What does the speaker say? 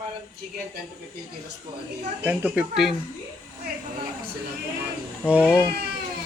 Chicken, 10 to 15 kilos po a day. 10 to 15. Malakas sila kumain. Oo.